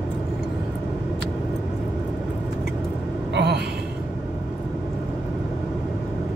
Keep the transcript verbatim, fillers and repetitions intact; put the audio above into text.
아.